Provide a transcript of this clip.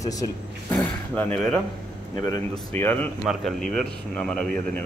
Esta es la nevera, nevera industrial, marca Liebherr, una maravilla de nevera.